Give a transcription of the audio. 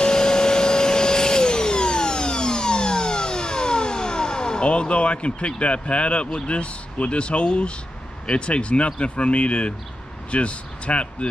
Although I can pick that pad up with this hose, it takes nothing for me to just tap